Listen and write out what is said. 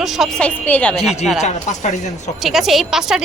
সব সাইজ পেয়ে যাবেন আপনারা। জি, 4-5টা ডিজাইন সব। ঠিক আছে, এই পাঁচটা।